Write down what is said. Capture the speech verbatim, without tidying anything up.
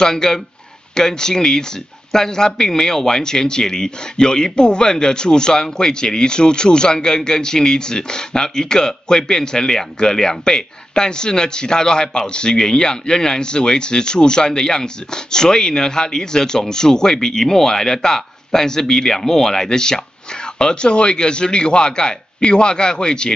酸根跟氢离子，但是它并没有完全解离，有一部分的醋酸会解离出醋酸根跟氢离子，然后一个会变成两个两倍，但是呢，其他都还保持原样，仍然是维持醋酸的样子，所以呢，它离子的总数会比一摩尔来的大，但是比两摩尔来的小。而最后一个是氯化钙，氯化钙会解。